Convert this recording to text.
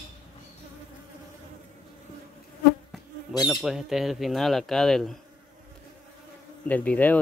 Bueno, pues este es el final acá del video.